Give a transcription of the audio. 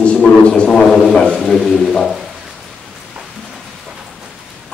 진심으로 죄송하다는 말씀을 드립니다.